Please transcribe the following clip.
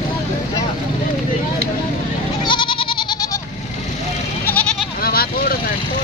(no speech)